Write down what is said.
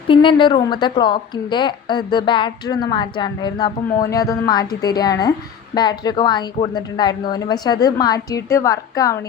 പിന്നെ എന്റെ റൂമത്തെ ക്ലോക്കിന്റെ ഇത് ബാറ്ററി ഒന്ന് മാറ്റാനുണ്ടായിരുന്നു. അപ്പോൾ മോന് അതൊന്ന് മാറ്റി തരികയാണ്. ബാറ്ററി ഒക്കെ വാങ്ങി കൊടുത്തിട്ടുണ്ടായിരുന്നു മോന്. പക്ഷെ അത് മാറ്റിയിട്ട് വർക്ക് ആവണില്ല.